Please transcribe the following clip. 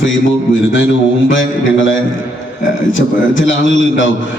Fame വരുന്നതിന് മുമ്പേ ഞങ്ങളെ ചില ആളുകളുണ്ടാവും.